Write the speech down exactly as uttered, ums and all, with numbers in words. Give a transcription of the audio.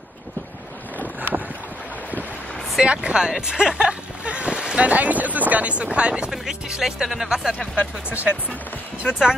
Sehr kalt. Nein, eigentlich ist es gar nicht so kalt. Ich bin richtig schlecht darin, eine Wassertemperatur zu schätzen. Ich würde sagen,